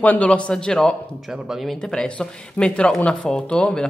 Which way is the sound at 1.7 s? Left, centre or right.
Centre.